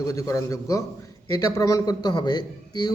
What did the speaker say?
যোগজীকরণযোগ্য, এটা প্রমাণ করতে হবে। ইউ.